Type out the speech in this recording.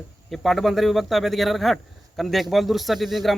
हे पाटबंधारे विभाग ताब्यात घेणार घाट, कारण देखभाल दुरुस्तीसाठी ते ग्राम.